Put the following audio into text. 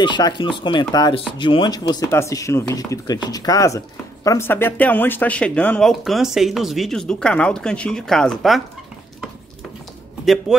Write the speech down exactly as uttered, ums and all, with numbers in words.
Deixar aqui nos comentários de onde que você está assistindo o vídeo aqui do Cantinho de Casa, para me saber até onde está chegando o alcance aí dos vídeos do canal do Cantinho de Casa, tá? Depois